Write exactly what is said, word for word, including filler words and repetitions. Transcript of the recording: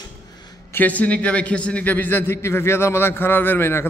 Kesinlikle ve kesinlikle bizden teklif ve fiyat almadan karar vermeyin arkadaşlar.